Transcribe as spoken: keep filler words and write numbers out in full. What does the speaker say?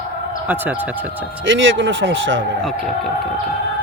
আচ্ছা আচ্ছা আচ্ছা আচ্ছা আচ্ছা। এ নিয়ে কোনো সমস্যা হবে না। ওকে ওকে ওকে ওকে।